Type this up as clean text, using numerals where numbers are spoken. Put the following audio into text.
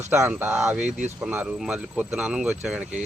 అంట, అవి తీసుకున్నారు. మళ్ళీ పొద్దున అన్నంగా వచ్చాం వీడికి.